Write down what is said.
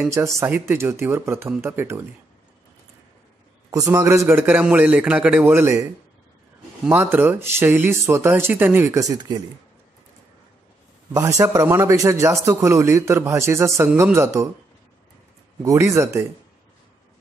यांच्या साहित्य ज्योतीवर प्रथमतः पेटवली. कुसुमाग्रज गडकऱ्यांमुळे लेखनाकडे वळले, मात्र शैली स्वतःची त्यांनी विकसित केली. भाषा प्रमाणापेक्षा जास्त खुलवली तर भाषेचा संगम जातो, गोडी जाते.